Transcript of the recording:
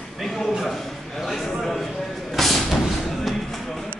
Make over.